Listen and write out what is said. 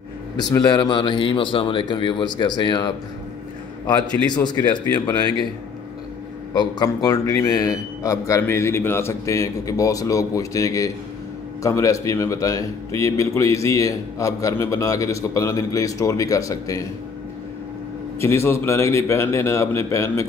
बिस्मिल्लाहिर्रहमानिर्रहीम। अस्सलाम वालेकुम व्यूवर्स, कैसे हैं आप? आज चिली सॉस की रेसिपी हम बनाएंगे और कम क्वांटिटी में आप घर में इजीली बना सकते हैं, क्योंकि बहुत से लोग पूछते हैं कि कम रेसिपी में बताएं, तो ये बिल्कुल इजी है। आप घर में बना के इसको 15 दिन के लिए स्टोर भी कर सकते हैं। चिली सॉस बनाने के लिए पैन लेना है, आपने पैन में।